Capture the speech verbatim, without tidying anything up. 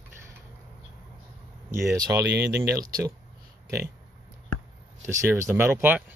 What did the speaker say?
Yeah, it's hardly anything there too. Okay. This here is the metal part.